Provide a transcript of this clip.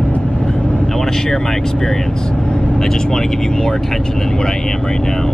I want to share my experience. I just want to give you more attention than what I am right now.